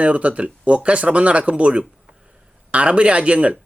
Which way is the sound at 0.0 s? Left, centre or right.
Right.